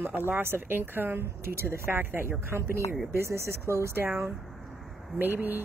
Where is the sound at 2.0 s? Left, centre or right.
Right.